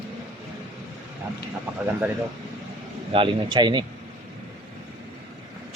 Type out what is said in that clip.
Yan, napakaganda nito. Galing ng China.